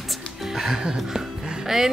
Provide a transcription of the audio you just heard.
Ayun.